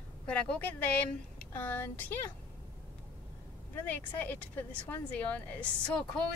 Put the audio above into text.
I'm gonna go get them, and yeah, really excited to put this onesie on. It's so cozy.